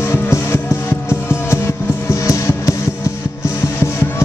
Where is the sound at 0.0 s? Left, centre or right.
Left.